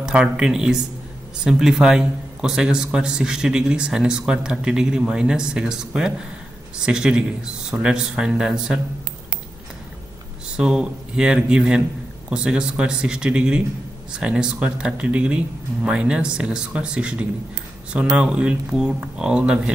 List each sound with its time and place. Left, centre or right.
0.0 s a man's voice: centre
10.5 s a man's voice: centre